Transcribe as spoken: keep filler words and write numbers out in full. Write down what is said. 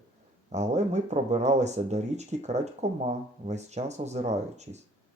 Але ми пробиралися до річки крадькома, весь час озираючись.